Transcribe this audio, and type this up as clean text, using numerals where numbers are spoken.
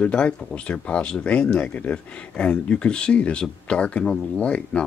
They're dipoles. They're positive and negative, and you can see there's a dark and a light. Now,